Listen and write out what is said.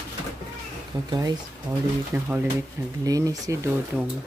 So guys, Holy Week na Holy Week, naglinis si Dodong.